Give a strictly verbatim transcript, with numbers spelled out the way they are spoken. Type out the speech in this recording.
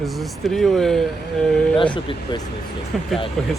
Зустріли е, Нашу підписницю. Так.